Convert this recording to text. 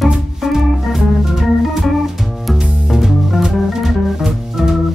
(no speech)